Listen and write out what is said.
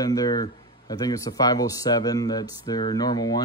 And their, I think it's a 507, that's their normal one.